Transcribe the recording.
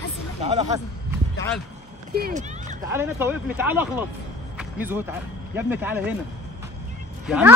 تعالى يا حسن، تعالى تعالى هنا، توقفني، تعالى اخلص. ميزو اهو، تعالى يا ابني، تعالى هنا يا عم.